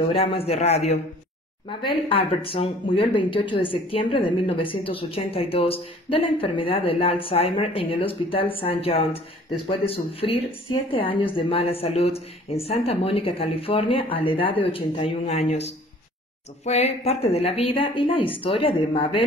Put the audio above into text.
Programas de radio. Mabel Albertson murió el 28 de septiembre de 1982 de la enfermedad del Alzheimer en el Hospital St. John, después de sufrir 7 años de mala salud en Santa Mónica, California, a la edad de 81 años. Esto fue parte de la vida y la historia de Mabel.